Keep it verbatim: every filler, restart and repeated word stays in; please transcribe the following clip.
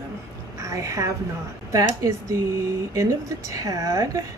I have not. That is the end of the tag.